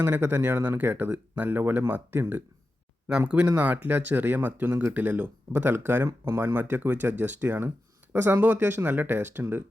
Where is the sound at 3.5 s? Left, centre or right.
Right.